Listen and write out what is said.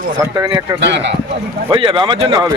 60 টাকা নিয়ে একটা দিন। হয়ে যাবে, আমার জন্য হবে।